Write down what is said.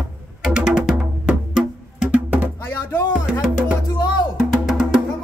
How y'all doing? Happy 420. Come